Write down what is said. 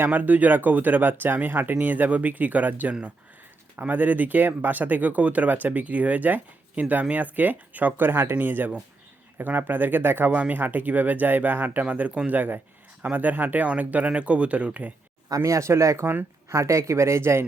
আমার দুই জোড়া কবুতরের বাচ্চা আমি হাটে নিয়ে যাব বিক্রি করার জন্য। আমাদের এদিকে বাসা থেকে কবুতরের বাচ্চা বিক্রি হয়ে যায়, কিন্তু আমি আজকে শখ করে হাটে নিয়ে যাব। এখন আপনাদেরকে দেখাবো আমি হাটে কিভাবে যাই বা হাটটা আমাদের কোন জায়গায়। আমাদের হাটে অনেক ধরনের কবুতর উঠে। আমি আসলে এখন হাটে একেবারেই যাই না।